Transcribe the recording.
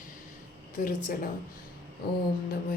तर चला, ओम नमः.